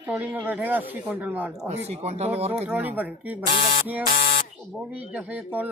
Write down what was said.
Trolley में बैठेगा 80 quintal माल। 80 quintal और दो ट्रॉली भरी रखी है, वो भी जैसे तौल।